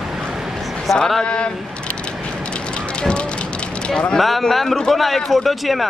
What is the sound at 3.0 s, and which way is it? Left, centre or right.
Fire, left.